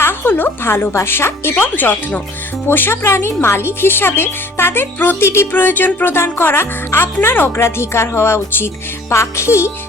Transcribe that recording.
হলো ভালোবাসা এবং যত্ন। পোষা প্রাণীর মালিক হিসাবে তাদের প্রতিটি প্রয়োজন প্রদান করা আপনার অগ্রাধিকার হওয়া উচিত। পাখি।